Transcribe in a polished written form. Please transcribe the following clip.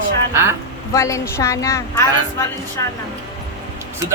Ha? Valenciana. Aras Valenciana. So.